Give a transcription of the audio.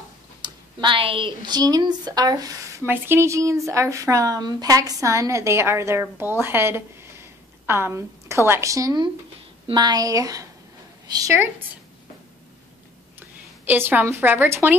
My jeans are, my skinny jeans are from PacSun. They are their bullhead collection. My shirt is from Forever